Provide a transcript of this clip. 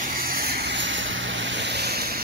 (no speech)